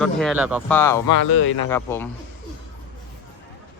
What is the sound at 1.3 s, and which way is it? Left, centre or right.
Speech, left.